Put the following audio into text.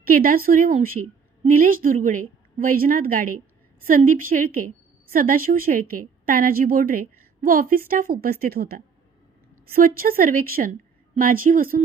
केदार सूर्यवंशी, निलेश दुर्गुडे, वैजनाथ गाडे, संदीप शेळके, सदाशिव शेळके, तानाजी बोडरे व office staff उपस्थित होता. स्वच्छ सर्वेक्षण माझी वसुंधरा.